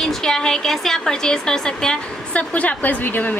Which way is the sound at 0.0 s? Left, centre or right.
Centre.